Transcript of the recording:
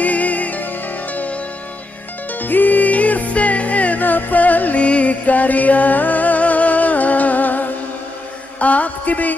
Ήρθε ένα παλικάρι απ' τη.